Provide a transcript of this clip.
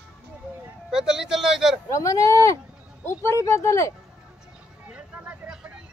पैदल नहीं चलना इधर। रमन ऊपर ही पैदल है।